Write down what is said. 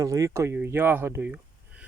Великою ягодою.